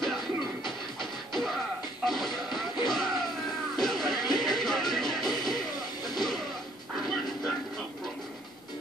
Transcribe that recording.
Where did that come from?